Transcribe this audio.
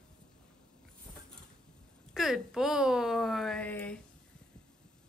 Good boy.